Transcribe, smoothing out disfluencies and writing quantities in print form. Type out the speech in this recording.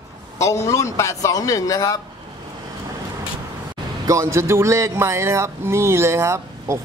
ตรงรุ่น 821 นะครับ ก่อนจะดูเลขไมล์นะครับ นี่เลยครับ โอ้